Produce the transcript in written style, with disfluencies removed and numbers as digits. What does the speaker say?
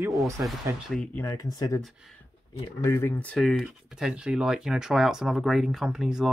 You also potentially, you know, considered moving to potentially, like, you know, try out some other grading companies?